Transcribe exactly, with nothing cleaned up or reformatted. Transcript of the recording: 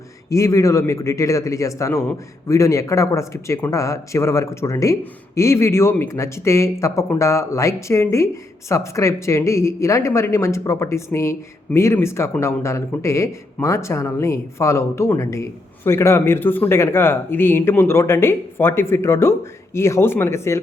ఈ వీడియోలో మీకు డీటెయిల్గా తెలియజేస్తాను. వీడియోని ఎక్కడా కూడా స్కిప్ చేయకుండా చివరి వరకు చూడండి. ఈ వీడియో మీకు నచ్చితే తప్పకుండా లైక్ చేయండి, సబ్స్క్రైబ్ చేయండి. ఇలాంటి మరిన్ని మంచి ప్రాపర్టీస్ని మీరు మిస్ కాకుండా ఉండాలనుకుంటే మా ఛానల్ని ఫాలో అవుతూ ఉండండి. సో ఇక్కడ మీరు చూసుకుంటే కనుక ఇది ఇంటి ముందు రోడ్డు అండి, forty feet road. ఈ హౌస్ మనకి సేల్.